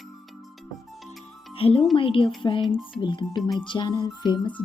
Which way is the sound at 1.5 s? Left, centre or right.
Left.